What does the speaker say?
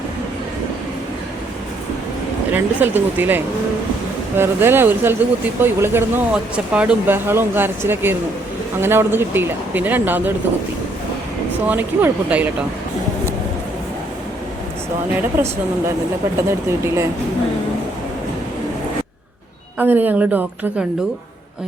രണ്ട് സ്ഥലത്തും കുത്തിയില്ലേ? വെറുതെ അല്ല, ഒരു സ്ഥലത്ത് കുത്തിയപ്പോൾ ഇവള് കിടന്ന് ഒച്ചപ്പാടും ബഹളവും കരച്ചിലൊക്കെ ആയിരുന്നു. അങ്ങനെ അവിടെ നിന്ന് കിട്ടിയില്ല. പിന്നെ രണ്ടാമതും എടുത്ത് കുത്തി. സോനയ്ക്ക് കുഴപ്പമുണ്ടായില്ല കേട്ടോ. സോനയുടെ പ്രശ്നമൊന്നും ഉണ്ടായിരുന്നില്ല, പെട്ടെന്ന് എടുത്ത് കിട്ടിയില്ലേ. അങ്ങനെ ഞങ്ങൾ ഡോക്ടറെ കണ്ടു.